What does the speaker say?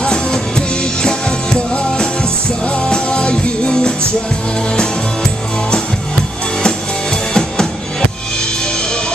I think I thought I saw you try.